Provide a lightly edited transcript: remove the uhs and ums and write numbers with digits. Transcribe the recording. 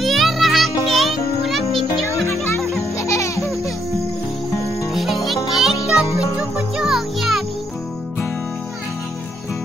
ये रहा केक पूरा पिचू। ये केक तो पुचू पुचू हो गया अभी।